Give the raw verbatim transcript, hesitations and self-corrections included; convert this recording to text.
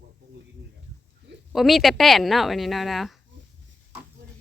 บ่มีแต่แป้นเนาะวันนี้เนาะดาว